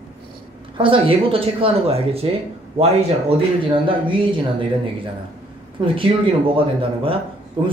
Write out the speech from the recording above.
항상 얘부터 체크하는 거야, 알겠지? Y절 어디를 지난다? 위에 지난다 이런 얘기잖아. 그러면서 기울기는 뭐가 된다는 거야?